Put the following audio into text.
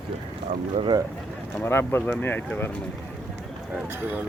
আমরা আমার আব্বা জানি আইতে পারে না।